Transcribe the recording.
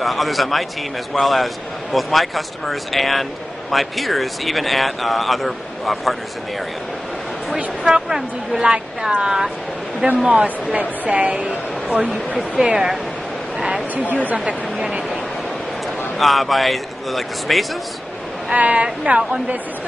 Others on my team, as well as both my customers and my peers, even at other partners in the area. Which program do you like the most, let's say, or you prefer to use on the community? By like the spaces? No, on the Cisco.